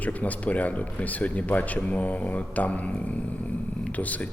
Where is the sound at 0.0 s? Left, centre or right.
Left.